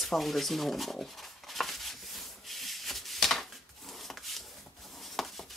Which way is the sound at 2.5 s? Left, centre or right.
Centre.